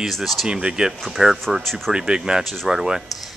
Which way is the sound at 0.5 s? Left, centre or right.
Centre.